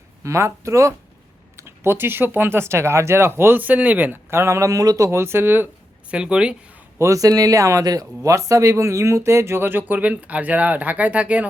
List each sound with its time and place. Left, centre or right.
0.2 s speech: right
6.1 s speech: centre
7.0 s speech: right; by 11.4 s centre